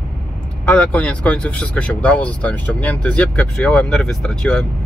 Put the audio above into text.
Ale koniec końców wszystko się udało, zostałem ściągnięty, zjebkę przyjąłem, nerwy straciłem.